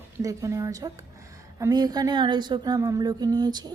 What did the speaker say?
দেখে নেওয়া যাক। আমি এখানে 250 গ্রাম আমলকি নিয়েছি।